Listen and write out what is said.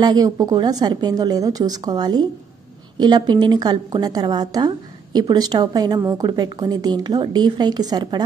అలాగే ఉప్పు కూడా సరిపోయిందో లేదో చూసుకోవాలి. ఇలా పిండిని కలుపుకున్న తర్వాత ఇప్పుడు స్టవ్ పైన మూకుడు పెట్టుకుని దీంట్లో డీప్ ఫ్రైకి సరిపడా